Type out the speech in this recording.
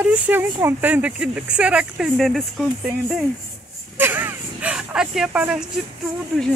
Apareceu um container aqui. O que será que tem dentro desse container, hein? Aqui aparece de tudo, gente.